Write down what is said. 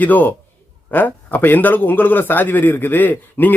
இதோ அப்ப எந்த அளவுக்கு உங்களுக்குள்ள சாதி வெறி இருக்குது. நீங்க.